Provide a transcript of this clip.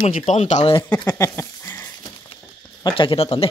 Muaj ntsis paub ntawv. Muab tsaws kiag rau tom ntej.